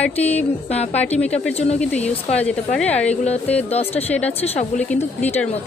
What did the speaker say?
Party মেকআপের জন্য কিন্তু ইউজ করা যেতে পারে। আর এগুলোতে 10টা শেড আছে, সবগুলো কিন্তু গ্লিটার মধ্যে।